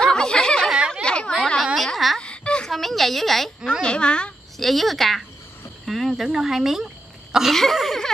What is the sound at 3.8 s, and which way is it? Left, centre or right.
Speech, centre.